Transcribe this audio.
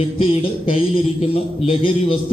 വ്യക്തിയുടെ കയ്യിലിരിക്കുന്ന ലഹരി വസ്തു.